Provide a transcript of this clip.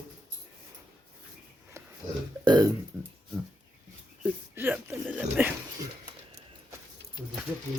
সাবধানে যাবে।